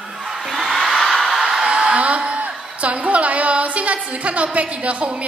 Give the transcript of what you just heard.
啊，转过来哦，现在只看到 Becky 的后面。